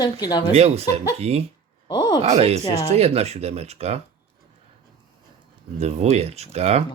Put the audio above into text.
Ósemki nawet. Dwie ósemki. O, ale jest trzecia. Jeszcze jedna siódemeczka. Dwójeczka.